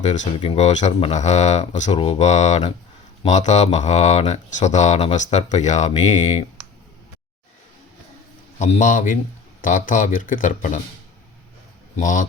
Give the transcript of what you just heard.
பேர் சொல்லிக்கோங்கோ. சர்மனஹ வசுரூபான் மாதா மகான் ஸ்வதா நமஸ்தர்ப்பயாமி. அம்மாவின் தாத்தாவிற்கு தர்ப்பணம்.